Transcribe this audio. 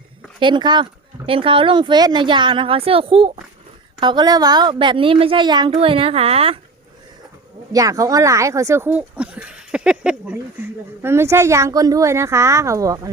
เห็นเขาลงเฟซนะยางนะ เขาเสื้อคุ เขาก็เลยว่าแบบนี้ไม่ใช่ยางถ้วยนะคะ ยางเขาเอาหลาย เขาเสื้อคุ มันไม่ใช่ยางก้นถ้วยนะคะ เขาบอก